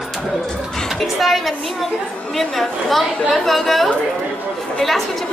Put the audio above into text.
Ik sta hier met niemand minder dan Levogo. Helaas komt je